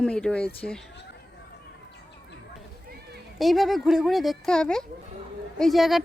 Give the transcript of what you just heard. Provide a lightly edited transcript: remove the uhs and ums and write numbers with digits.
কুমির রয়েছে। এইভাবে ঘুরে ঘুরে দেখতে হবে এই জায়গাটা।